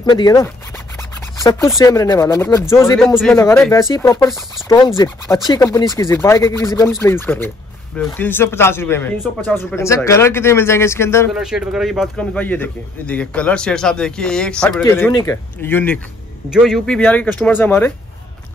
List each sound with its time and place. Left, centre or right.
0.0 s a man's voice: centre
11.3 s a man's voice: centre